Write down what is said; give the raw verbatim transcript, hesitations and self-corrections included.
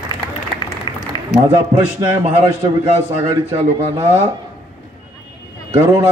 माझा प्रश्न आहे महाराष्ट्र विकास आघाडीच्या लोकांना, करोना.